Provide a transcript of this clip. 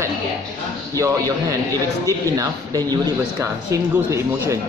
Your hand, if it's deep enough, then you will leave a scar. Same goes with emotion.